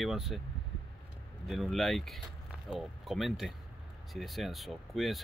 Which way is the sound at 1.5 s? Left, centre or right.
Centre.